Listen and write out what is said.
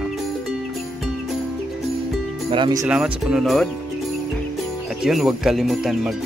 Maraming salamat sa panonood. At yun, huwag kalimutan mag